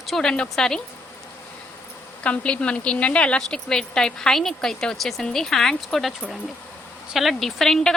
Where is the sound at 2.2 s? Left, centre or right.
Centre.